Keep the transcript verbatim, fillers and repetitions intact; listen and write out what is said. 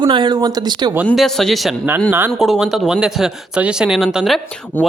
ನಾ ಹೇಳುವಂಥದ್ದು ಇಷ್ಟೇ, ಒಂದೇ ಸಜೆಷನ್, ನಾನು ನಾನು ಕೊಡುವಂಥದ್ದು ಒಂದೇ ಸಜೆಷನ್ ಏನಂತಂದರೆ.